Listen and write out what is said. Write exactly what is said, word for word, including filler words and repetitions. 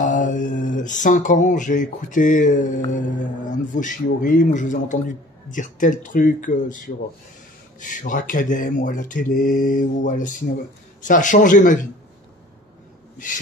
Cinq ans, j'ai écouté euh, un de vos shiurim où je vous ai entendu dire tel truc euh, sur, sur Akadem ou à la télé ou à la cinéma. Ça a changé ma vie.